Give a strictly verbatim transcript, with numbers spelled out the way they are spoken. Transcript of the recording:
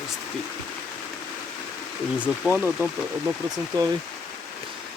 Ось такий різопон однопроцентовий.